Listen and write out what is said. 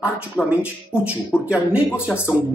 Particularmente útil, porque a negociação do